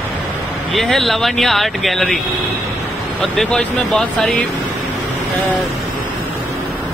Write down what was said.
ये है लवण्या art gallery और देखो इसमें बहुत सारी।